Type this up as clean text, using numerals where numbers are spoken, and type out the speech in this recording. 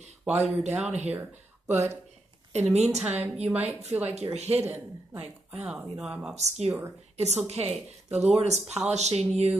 while you're down here. But in the meantime, you might feel like you're hidden, like, wow, you know, I'm obscure. It's okay. The Lord is polishing you.